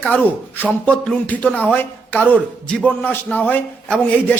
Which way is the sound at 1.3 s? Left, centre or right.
Left.